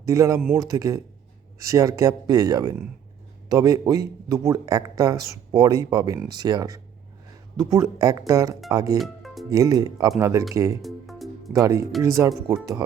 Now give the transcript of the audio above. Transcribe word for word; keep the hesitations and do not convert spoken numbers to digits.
দিলারাম মোড় থেকে share cab পেয়ে যাবেন, তবে ওই দুপুর একটা পরেই পাবেন শেয়ার। দুপুর একটার আগে গেলে আপনাদেরকে গাড়ি রিজার্ভ করতে হবে।